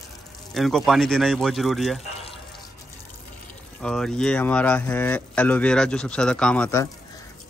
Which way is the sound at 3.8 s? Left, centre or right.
Centre.